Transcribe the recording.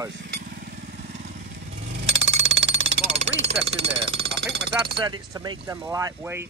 Got a recess in there. I think my dad said it's to make them lightweight.